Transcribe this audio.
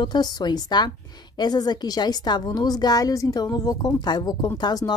Brotações, tá? Essas aqui já estavam nos galhos, então eu não vou contar. Eu vou contar as